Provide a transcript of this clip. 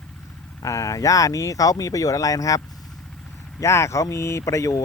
หญ้านี้เขามีประโยชน์อะไรนะครับ หญ้าเขามีประโยชน์